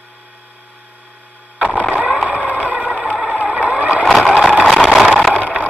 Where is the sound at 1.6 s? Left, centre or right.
Right.